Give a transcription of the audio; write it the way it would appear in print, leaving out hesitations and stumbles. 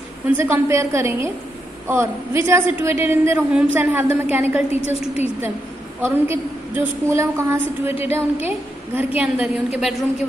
उनसे कंपेयर करेंगे। और which are situated in their homes and have the mechanical teachers to teach them. और उनके जो स्कूल है वो कहाँ सिचुएटेड है, उनके घर के अंदर ही, उनके बेडरूम के।